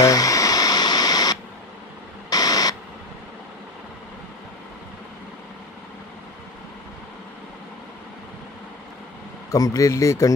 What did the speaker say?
है। कंप्लीटली।